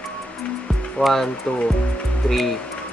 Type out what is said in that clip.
1, 2, 3.